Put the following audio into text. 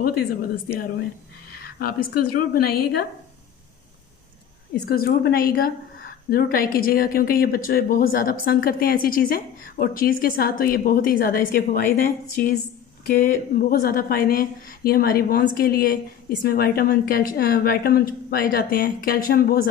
बहुत ही ज़बरदस्त तैयार हुए हैं। आप इसको ज़रूर बनाइएगा, इसको ज़रूर बनाइएगा, ज़रूर ट्राई कीजिएगा, क्योंकि ये बच्चे बहुत ज़्यादा पसंद करते हैं ऐसी चीज़ें। और चीज़ के साथ तो ये बहुत ही ज़्यादा इसके फ़वाइद हैं, चीज़ के बहुत ज़्यादा फ़ायदे हैं। ये हमारी बोन्स के लिए, इसमें विटामिन पाए जाते हैं, कैल्शियम बहुत।